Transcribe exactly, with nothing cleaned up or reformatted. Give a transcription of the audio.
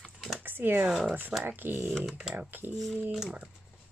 Luxio, Thwackey, Grookey, more.